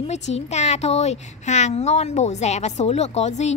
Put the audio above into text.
99k thôi. Hàng ngon bổ rẻ và số lượng có duy.